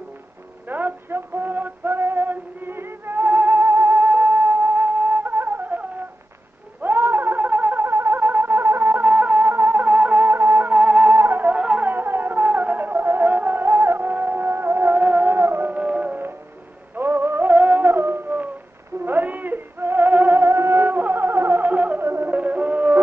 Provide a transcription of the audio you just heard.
نقش خود پرستیده.